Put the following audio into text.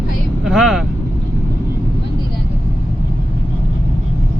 હા. મંદિર આગળ.